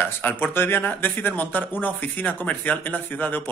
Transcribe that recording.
Al puerto de Viana, deciden montar una oficina comercial en la ciudad de Oporto.